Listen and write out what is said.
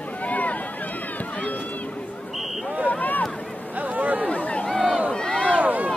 That'll work.